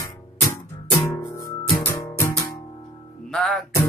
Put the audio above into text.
My